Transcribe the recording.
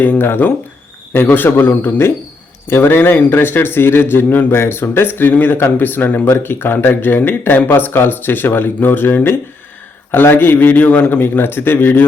ఏం కాదు, నెగోషియబుల్ ఉంటుంది. ఎవరైనా interested, serious, genuine buyers ఉంటే స్క్రీన్ మీద కనిపిస్తున్న నెంబర్కి కాంటాక్ట్ చేయండి. టైంపాస్ కాల్స్ చేసే వాళ్ళు ఇగ్నోర్ చేయండి. అలాగే ఈ వీడియో కనుక మీకు నచ్చితే వీడియో.